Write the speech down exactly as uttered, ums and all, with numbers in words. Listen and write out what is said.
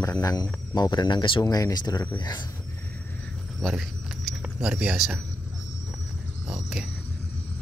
Berenang, mau berenang ke sungai ini sedulurku ya. Luar, luar biasa. Oke.